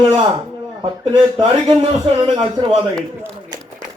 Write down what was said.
10ನೇ ತಾರೀಕಿನ ದಿವಸ ನನಗೆ ಆಶೀರ್ವಾದ ಆಗೈತಿ.